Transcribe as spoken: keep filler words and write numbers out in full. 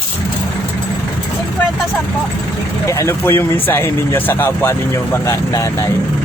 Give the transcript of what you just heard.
fifty sampo. Eh, ano po yung mensahe ninyo sa kapwa ninyo mga nanay?